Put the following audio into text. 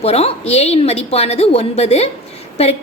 போகிறோம். ஏயின் மதிப்பானது 9.